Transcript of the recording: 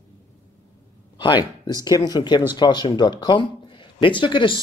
Hi, this is Kevin from kevinsclassroom.com. Let's look at a